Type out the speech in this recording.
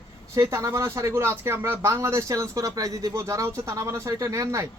সেই তানাবানা শাড়িগুলো আজকে আমরা বাংলাদেশ চ্যালেঞ্জ করা প্রাইজে দিব। যারা হচ্ছে তানাবানা শাড়িটা নেন নাই,